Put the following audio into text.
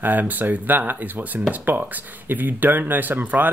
So that is what's in this box. If you don't know Sevenfriday,